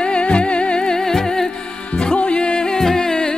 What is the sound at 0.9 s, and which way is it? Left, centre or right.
Music, centre.